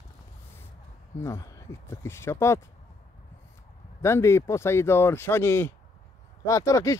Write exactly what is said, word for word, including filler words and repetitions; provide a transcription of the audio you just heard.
Na, itt a kis csapat. Dendi, Poseidon, Sanyi. Láttad a kis